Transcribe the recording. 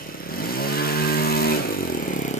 (no speech)